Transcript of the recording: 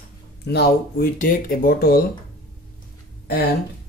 Now we take a bottle and